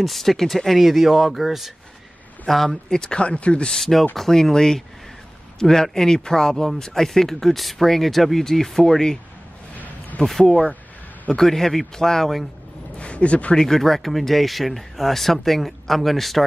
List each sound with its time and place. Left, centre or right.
0.0 s speech: centre
2.9 s speech: centre
3.7 s speech: centre
10.2 s speech: centre
12.9 s a sound: left
13.6 s speech: centre